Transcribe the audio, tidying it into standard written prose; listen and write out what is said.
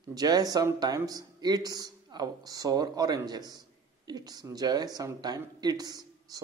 Jay sometimes eats sour oranges. Eats. Jay sometime eats.